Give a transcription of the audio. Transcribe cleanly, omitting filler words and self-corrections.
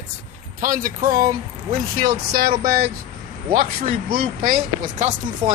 Tons of chrome, windshield saddlebags, luxury blue paint with custom flames.